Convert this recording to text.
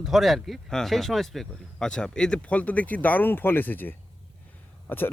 ধরে আর কি, সেই সময় স্প্রে করি। আচ্ছা, এতে ফল তো দেখছি দারুণ ফল এসেছে। আচ্ছা।